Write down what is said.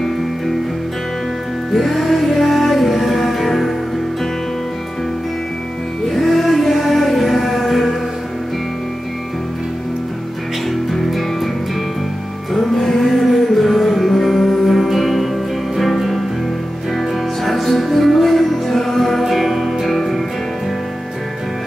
Yeah, yeah, yeah. Yeah, yeah, yeah. A man in the moon. Touching the window.